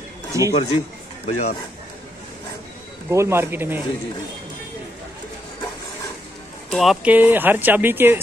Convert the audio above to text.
मुखर्जी बाजार, गोल मार्केट में। जी जी जी। तो आपके हर चाबी के